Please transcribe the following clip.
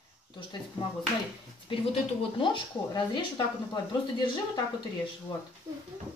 То, что я тебе помогу. Смотри, теперь вот эту вот ножку разрежь вот так вот наполовину. Просто держи вот так вот и режь. Вот.